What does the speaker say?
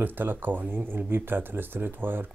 التلات قوانين، ال B بتاعت ال straight wire.